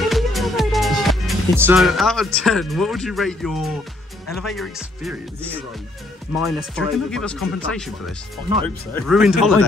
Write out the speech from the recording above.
So out of 10, what would you rate your elevator experience? 0. Minus 5. Do you reckon they'll give us compensation for this? I hope so. Ruined holiday.